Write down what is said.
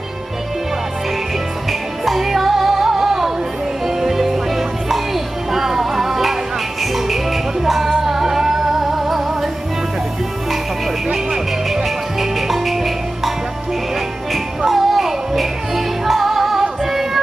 The two are sidekicks of the movie. Which one the you talking about the baby or the Black one. Okay. There are two black people in the movie. But they also.